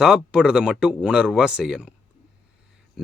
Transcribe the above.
சாப்பிட்றத மட்டும் உணர்வாக செய்யணும்.